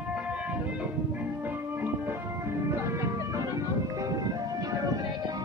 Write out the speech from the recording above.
Got a jacket on. They're over there getting.